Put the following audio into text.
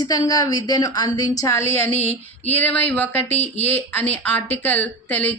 ఉచితంగా విద్యను అందించాలి అని 21A అనే ఆర్టికల్.